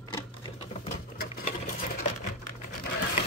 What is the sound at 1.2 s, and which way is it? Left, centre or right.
Sewing machine, left.